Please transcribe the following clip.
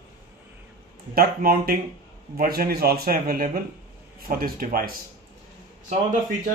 Duct mounting version is also available for this device. Some of the features.